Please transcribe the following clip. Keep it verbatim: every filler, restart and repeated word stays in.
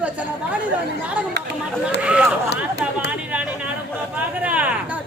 வச்ச நான் வாணி ராணி நாடகம் பார்க்க மாட்டேனா? ஆத்தா வாணி ராணி நானும் கூட பாக்குறா. நான்.